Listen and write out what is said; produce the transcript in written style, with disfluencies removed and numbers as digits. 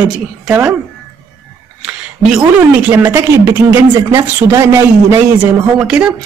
دي، تمام. بيقولوا انك لما تاكلي البتنجان ذات نفسه ده ني ني زي ما هو كده.